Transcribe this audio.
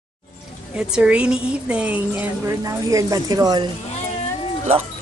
It's a rainy evening and we're now here in Batirol. Look!